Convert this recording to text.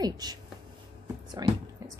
H. Sorry, it's